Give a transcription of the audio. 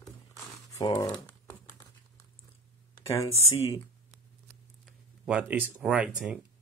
For can see what is writing.